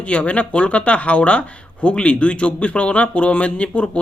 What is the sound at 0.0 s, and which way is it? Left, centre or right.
Speech, left.